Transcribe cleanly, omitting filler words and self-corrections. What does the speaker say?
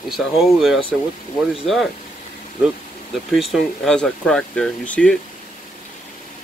It's a hole there. I said, what is that? Look, the piston has a crack there. You see it?